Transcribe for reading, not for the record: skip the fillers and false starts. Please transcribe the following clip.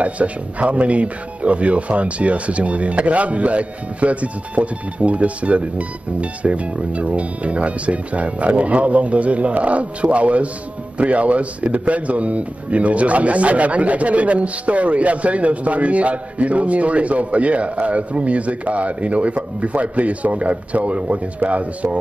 Live session. How many of your fans here are sitting with you? I can have like 30 to 40 people just seated in the same room, at the same time. I mean, how long does it last? 2 hours, 3 hours. It depends on, you know. And you're telling them stories. Yeah, I'm telling them stories. You know, stories of, through music. You know, before I play a song, I tell them what inspires the song.